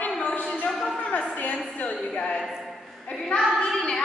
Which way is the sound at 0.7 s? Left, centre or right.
Centre.